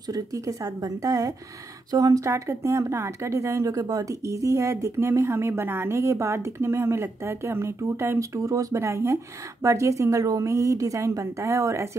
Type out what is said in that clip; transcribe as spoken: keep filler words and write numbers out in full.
खूबसूरती के साथ बनता है। सो, हम स्टार्ट करते हैं अपना आज का डिज़ाइन, जो कि बहुत ही इजी है। दिखने में हमें बनाने के बाद दिखने में हमें लगता है कि हमने two times to रोज़ बनाई है, बट ये सिंगल रो में ही डिज़ाइन बनता है और ऐसे।